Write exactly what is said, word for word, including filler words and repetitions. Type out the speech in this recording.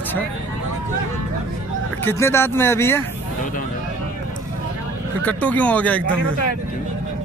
अच्छा, कितने दांत में है अभी ये? दो दांत। फिर कट्टू क्यों हो गया एकदम?